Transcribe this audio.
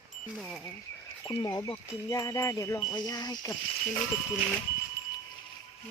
คุณหมอบอกกินหญ้าได้ เดี๋ยวลองเอาหญ้าให้กับไม่รู้จะกินไหม